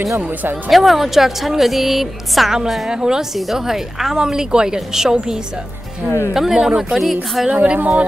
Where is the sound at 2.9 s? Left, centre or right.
Centre.